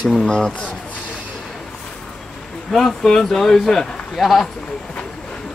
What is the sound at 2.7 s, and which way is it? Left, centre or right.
Speech, centre.